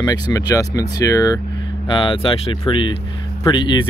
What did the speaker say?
Make some adjustments here. It's actually pretty easy.